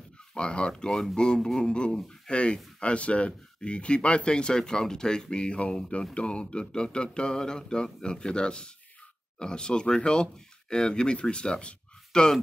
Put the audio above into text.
My heart going boom, boom, boom. Hey, I said, you can keep my things, they've come to take me home. Dun, dun, dun, dun, dun, dun, dun, dun. Okay, that's Solsbury Hill. And give me three steps. Dun.